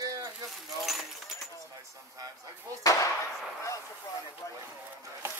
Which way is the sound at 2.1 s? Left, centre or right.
Right.